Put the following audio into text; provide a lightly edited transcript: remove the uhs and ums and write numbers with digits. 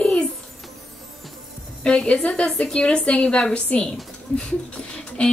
Like, isn't this the cutest thing you've ever seen?